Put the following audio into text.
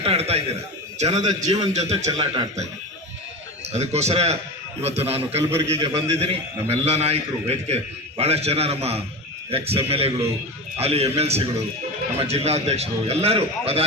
ಆಡ್ತಾ ಇದ್ದೀರಾ, ಜನದ ಜೀವನ ಜೊತೆ ಚೆಲ್ಲಾಟ ಆಡ್ತಾ ಇದ್ದೀರಾ. ಅದಕ್ಕೋಸ್ಕರ ಇವತ್ತು ನಾನು ಕಲಬುರಗಿಗೆ ಬಂದಿದ್ದೀನಿ. ನಮ್ಮೆಲ್ಲ ನಾಯಕರು ವೇದಿಕೆ, ಬಹಳಷ್ಟು ಜನ ನಮ್ಮ ಎಕ್ಸ್ MLAಗಳು, ಹಾಲಿ MLCಗಳು, ನಮ್ಮ ಜಿಲ್ಲಾಧ್ಯಕ್ಷರು ಎಲ್ಲರೂ.